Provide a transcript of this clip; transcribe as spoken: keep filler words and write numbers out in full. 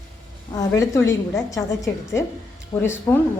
വെളുത്തുള്ളിയും കൂടെ ചതച്ചെടുത്ത് ഒരു സ്പൂൺ.